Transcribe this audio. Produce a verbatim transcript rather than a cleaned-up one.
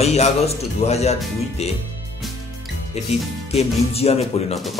নয়ই আগস্ট দু হাজার দুইতে এটিকে মিউজিয়ামে পরিণত।